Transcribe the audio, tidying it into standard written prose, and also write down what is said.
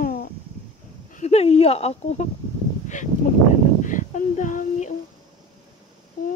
Nahiya ako. Magdala. Ang dami, oh.